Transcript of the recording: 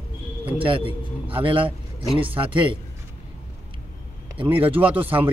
પંચાયતે આવેલા, એમની સાથે એમની રજૂઆતો સાંભળી.